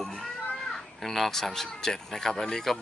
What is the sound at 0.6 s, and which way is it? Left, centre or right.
Crow, centre.